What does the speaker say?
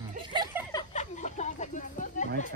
Mai.